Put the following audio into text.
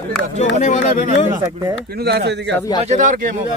जो होने वाला वीडियो देख सकते हैं, मजेदार गेम होगा।